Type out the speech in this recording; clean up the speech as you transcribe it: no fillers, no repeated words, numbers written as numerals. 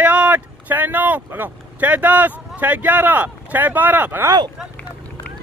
8, 6 9, भगाओ, 6 10, 6 11, 6 12, भगाओ।